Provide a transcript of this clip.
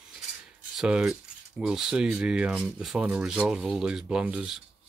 So we'll see the final result of all these blunders.